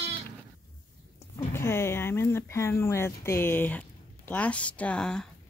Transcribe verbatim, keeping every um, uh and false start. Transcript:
Okay, I'm in the pen with the last uh,